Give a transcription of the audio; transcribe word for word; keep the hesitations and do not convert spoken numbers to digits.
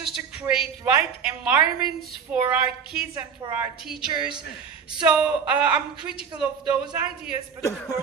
To create right environments for our kids and for our teachers. So uh, I'm critical of those ideas, but of course.